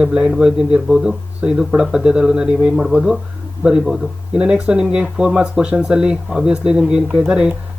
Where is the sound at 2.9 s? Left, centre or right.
Right.